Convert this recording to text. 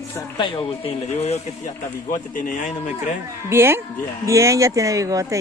Bello Agustín, le digo yo que hasta bigote tiene ahí, ¿no me cree? Bien, bien, ya tiene bigote.